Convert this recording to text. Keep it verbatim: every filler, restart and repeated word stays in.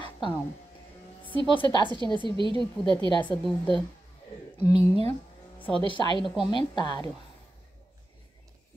Cartão. Se você está assistindo esse vídeo e puder tirar essa dúvida minha, só deixar aí no comentário.